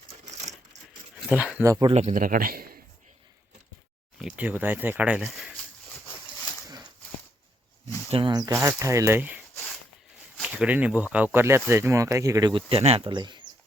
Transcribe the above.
चला जाऊ पुढला पिंजरा काढाय. इथे जायचं आहे काढायला. गार ठायलंय. खेकडे नाही भोका उकरले आता, त्याच्यामुळं काय खेकडे गुत्त्या नाही आता लय.